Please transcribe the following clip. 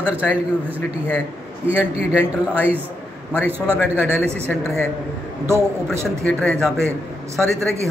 Mother child की facility है, ENT, dental, eyes, हमारे 16 बेड का डायलिसिस सेंटर है, 2 ऑपरेशन थिएटर हैं जहाँ पे सारी तरह की।